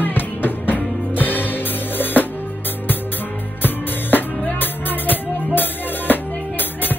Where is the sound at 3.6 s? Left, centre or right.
Left.